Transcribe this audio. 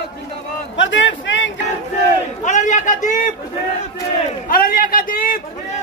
प्रदीप सिंह, अररिया का दीप, अररिया का दीप।